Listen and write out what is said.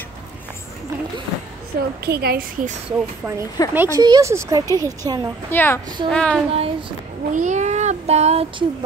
So, okay guys, he's so funny. Make sure you subscribe to his channel. Yeah. So, okay guys, we're about to